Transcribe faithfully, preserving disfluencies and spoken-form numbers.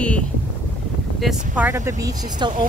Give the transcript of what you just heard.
This part of the beach is still open.